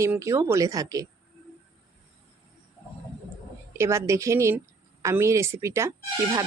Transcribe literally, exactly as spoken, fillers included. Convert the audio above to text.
নিমকিও বলে থাকে। এবার দেখে নিন আমি রেসিপিটা কীভাবে।